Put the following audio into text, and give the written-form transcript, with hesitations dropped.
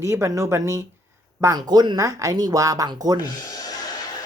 ดีพันนู้นพันนี้ บางคนนะ ไอ้นี่ว่าบางคน